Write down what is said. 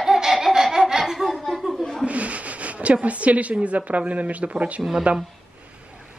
У тебя постель еще не заправлена, между прочим, мадам.